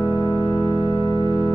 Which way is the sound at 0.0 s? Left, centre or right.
Right.